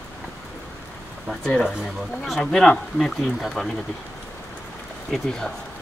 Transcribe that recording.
भाँचेर होइन भयो, सक्दैन ने तिन थाप अलिकति यति खाऊ।